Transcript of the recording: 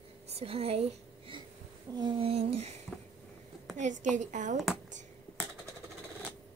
So hi, and let's get it out.